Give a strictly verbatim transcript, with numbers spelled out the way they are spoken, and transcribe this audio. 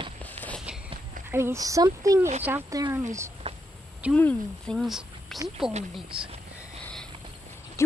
I mean, something is out there and is doing things to people and it's